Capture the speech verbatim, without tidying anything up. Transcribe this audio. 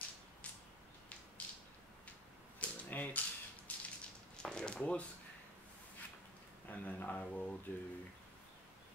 Seven, eight. We go Borsk. And then I will do.